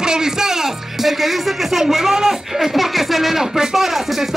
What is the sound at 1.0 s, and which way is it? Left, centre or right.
Speech, centre.